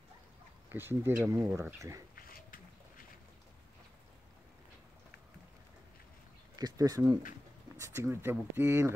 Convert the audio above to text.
Гişин дээр муу ургадаг. Гэрт байсан цэцэгнүүдээ бүгдийг.